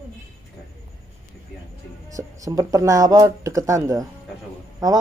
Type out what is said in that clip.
Gak. Devi anjing. Sempet pernah apa deketan tuh? Karo sapa? Apa?